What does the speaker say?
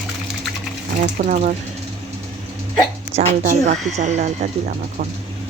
আর এখন আবার চাল ডাল, বাকি চাল ডালটা দিলাম এখন।